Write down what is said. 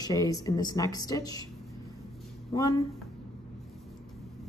Crochets in this next stitch. 1,